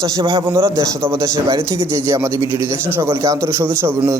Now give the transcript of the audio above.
চাষি ভাই বন্ধুরা, দেশ অথবা দেশের বাইরে থেকে যে যে আমাদের ভিডিওটি দেখছেন সকলকে আন্তরিক শুভেচ্ছা অভিনন্দন।